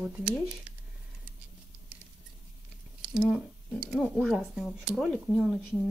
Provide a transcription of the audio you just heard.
Вот вещь. Ну, ужасный, в общем, ролик. Мне он очень не